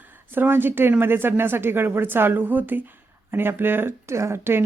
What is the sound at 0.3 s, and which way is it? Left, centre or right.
Speech, right.